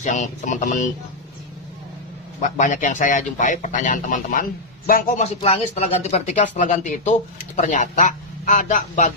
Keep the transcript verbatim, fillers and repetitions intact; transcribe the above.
Yang teman-teman banyak yang saya jumpai pertanyaan teman-teman, Bang, kok masih pelangi setelah ganti vertikal, setelah ganti itu? Ternyata ada bagian.